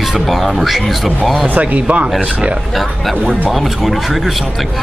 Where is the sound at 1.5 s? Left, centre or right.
Right.